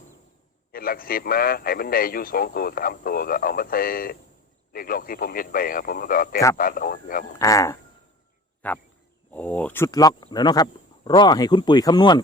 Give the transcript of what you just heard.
เฮ็ดหลักสิบมาให้มันได้อยู่สองตัวสามตัวก็เอามาใส่เลขล็อกที่ผมเฮ็ดไว้ครับผมแล้วก็เอาแต้มตัดเอาสิครับผม ครับ โอ้ชุดล็อกเดี๋ยวเนาะครับรอให้คุณปุ๋ยคำนวณ